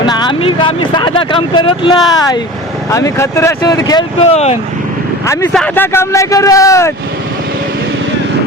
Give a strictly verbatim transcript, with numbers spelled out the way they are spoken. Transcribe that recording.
पण आम्ही आम्ही साधा काम करत नाही, आम्ही खतऱ्याशी खेळतो. आम्ही साधा काम नाही करत.